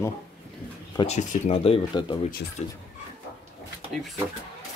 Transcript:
Ну, почистить надо и вот это вычистить. И все.